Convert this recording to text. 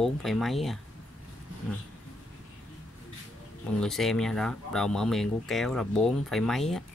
4 phẩy mấy à. Ừ. Mọi người xem nha, đó, độ mở miệng của kéo là 4 phẩy mấy á.